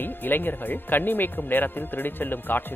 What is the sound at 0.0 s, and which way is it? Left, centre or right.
A man's voice, left.